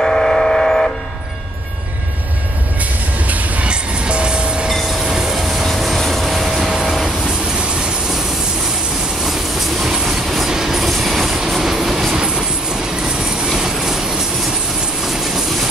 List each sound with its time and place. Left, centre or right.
0.0 s vehicle: centre
3.3 s train: right
3.6 s train: right
4.8 s vehicle: centre
6.7 s train: centre
7.6 s train: right
9.2 s train: centre
11.2 s train: centre
12.2 s train: centre